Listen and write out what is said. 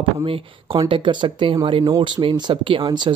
हमें कांटेक्ट कर सकते हैं, हमारे नोट्स में इन सब के आंसर्स।